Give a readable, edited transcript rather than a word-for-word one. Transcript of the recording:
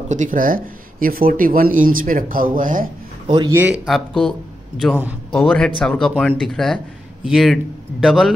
आपको दिख रहा है ये 41 इंच पे रखा हुआ है। और ये आपको जो ओवरहेड शावर का पॉइंट दिख रहा है ये डबल।